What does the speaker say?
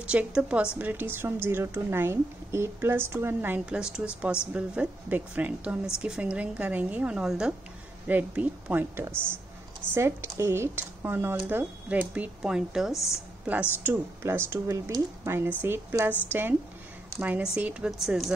Check the possibilities from 0 to 9. 8 plus 2 and 9 plus 2 is possible with big friend. तो हम इसकी fingering करेंगे on all the red bead pointers. Set 8 on all the red bead pointers plus 2. Plus 2 will be minus 8 plus 10, minus 8 with scissor.